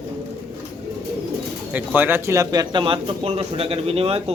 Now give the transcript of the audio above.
এই খয়রা চিলা পেয়ারটা মাত্র 1500 টাকার বিনিময়ে।